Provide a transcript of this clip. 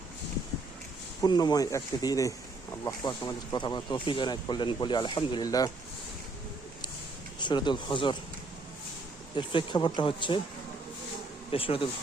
পূর্ণময় একটি দিনে আল্লাহ পাক আমাদের কথা বলার তৌফিক এনায়েত করলেন, বলি আলহামদুলিল্লাহ। সূরাতুল ফজর এর প্রেক্ষাপটটা হচ্ছে, এই সূরাতুল